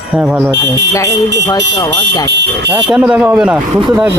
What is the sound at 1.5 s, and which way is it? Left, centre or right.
Speech, centre.